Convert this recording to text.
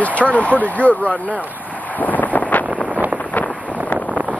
It's turning pretty good right now.